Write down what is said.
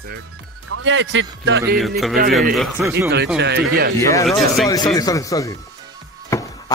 Oh, yeah, it's in Madre mia, sta Italy. bevendo. Italy, cioè, yeah. Yeah, no, sorry, sorry, sorry, sorry.